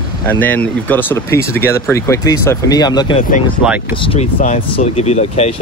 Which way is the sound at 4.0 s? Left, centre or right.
Centre.